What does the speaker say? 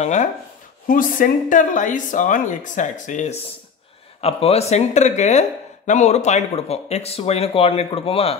Whose center lies on x axis. அப்போ சென்டருக்கு நம்ம ஒரு பாயிண்ட் கொடுப்போம், எக்ஸ் ஒய்னு கோஆர்டினேட் கொடுப்போமா?